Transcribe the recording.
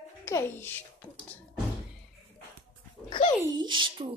Que é isto, puto? Que é isto?